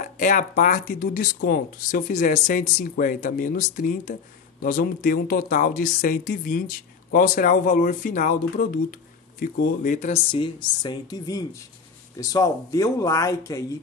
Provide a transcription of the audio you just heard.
É a parte do desconto. Se eu fizer 150 menos 30, nós vamos ter um total de 120. Qual será o valor final do produto? Ficou letra C, 120. Pessoal, dê o like aí.